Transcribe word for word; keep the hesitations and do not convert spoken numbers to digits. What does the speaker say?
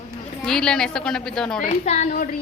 ನೀರ್ಲಣ್ಣ ಎಸಕೊಂಡ ಬಿದ್ದಾವ ನೋಡ್ರಿ. ಫ್ರೆಂಡ್ಸ ನೋಡ್ರಿ.